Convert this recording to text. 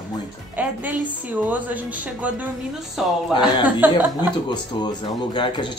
Muito. É delicioso, a gente chegou a dormir no sol lá. É, ali é muito gostoso. É um lugar que a gente